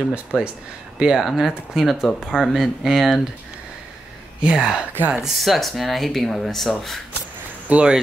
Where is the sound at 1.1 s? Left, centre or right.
Centre.